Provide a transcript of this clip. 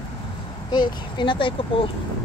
Kaya pinatay ko po.